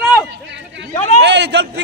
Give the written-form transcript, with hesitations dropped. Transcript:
এই।